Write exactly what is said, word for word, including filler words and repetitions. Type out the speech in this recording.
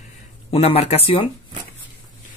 Una marcación.